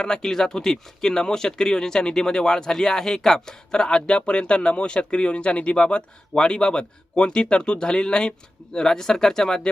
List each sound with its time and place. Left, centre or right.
0.0 s speech: centre